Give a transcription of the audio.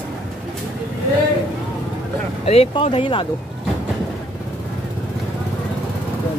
अरे एक पाव दही ला दो।